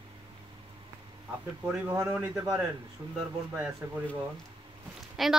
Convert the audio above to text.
আপনি পরিবহনেও নিতে পারেন, সুন্দরবন বা এসে পরিবহন।